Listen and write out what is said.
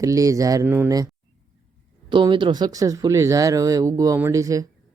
કરી લઈએ જાહેરનું ને. તો મિત્રો, સક્સેસફુલી જાહેર હવે ઉગવા માંડી છે.